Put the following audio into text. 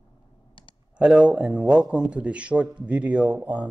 Hello and welcome to this short video on